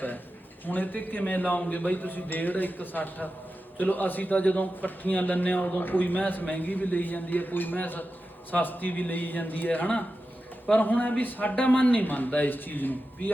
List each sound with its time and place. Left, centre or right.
0.6 s a man's voice: left